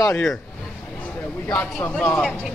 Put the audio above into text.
Got here? Yeah, we got some.